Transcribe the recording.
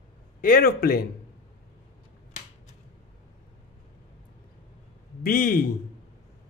Aeroplane. B.